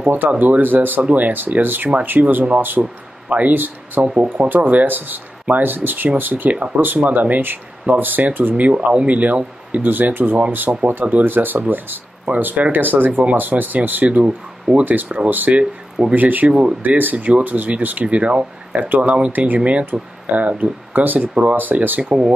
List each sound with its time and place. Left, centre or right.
0.0 s speech: right
2.8 s speech: right
3.5 s speech: right
14.9 s speech: right
16.4 s speech: right
16.8 s speech: right
19.3 s speech: right